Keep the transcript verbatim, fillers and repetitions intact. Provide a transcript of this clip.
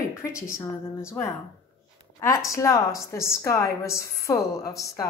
Very pretty, some of them as well. At last the sky was full of stars.